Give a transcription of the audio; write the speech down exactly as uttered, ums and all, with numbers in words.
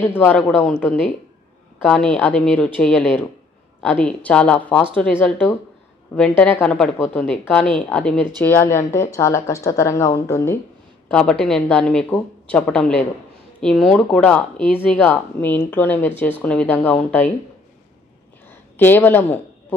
ద్వారా కూడా ఉంటుంది, కానీ అది మీరు చేయలేరు. అది చాలా ఫాస్ట్ రిజల్ట్, వెంటనే కనపడిపోతుంది. కానీ అది మీరు చేయాలి అంటే చాలా కష్టతరంగా ఉంటుంది. కాబట్టి నేను దాన్ని మీకు చెప్పటం లేదు. ఈ మూడు కూడా ఈజీగా మీ ఇంట్లోనే మీరు చేసుకునే విధంగా ఉంటాయి. కేవలము.